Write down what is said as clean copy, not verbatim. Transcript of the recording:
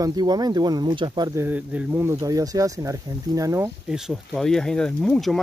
Antiguamente, bueno, en muchas partes del mundo todavía se hace, en Argentina no, eso todavía es mucho más.